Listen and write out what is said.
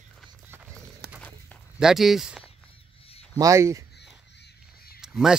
That is my message.